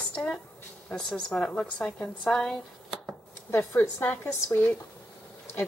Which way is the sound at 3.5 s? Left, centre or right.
Left.